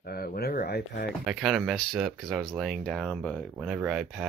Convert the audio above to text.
Whenever I pack, I kind of messed up because I was laying down, but whenever I pack,